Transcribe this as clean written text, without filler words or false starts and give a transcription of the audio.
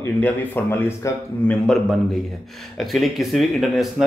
India भी formally इसका member बन गई है। एक्चुअली किसी भी इंटरनेशनल